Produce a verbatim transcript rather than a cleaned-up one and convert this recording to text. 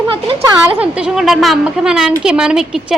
మాత్రం చాలా సంతోషంగా ఉన్నారు. మా అమ్మకి మా నాన్నకి విమానం ఎక్కిచ్చారు.